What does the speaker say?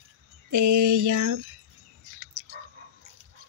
Eya.